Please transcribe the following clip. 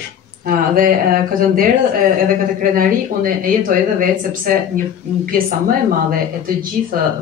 Dhe këtë nder edhe këtë krenari unë e jetoj edhe vetë, sepse një pjesa më e madhe e të gjithë.